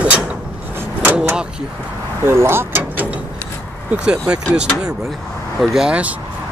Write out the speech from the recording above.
Unlock your, or lock. Look at that mechanism there, buddy. Or guys.